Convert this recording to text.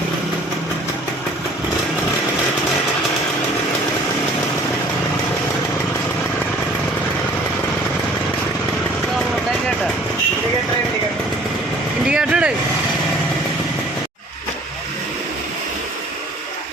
Indicator it.